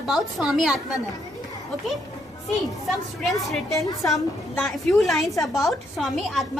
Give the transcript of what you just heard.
About Swami Atmanand. Okay, see, some students written some few lines about Swami Atmanand.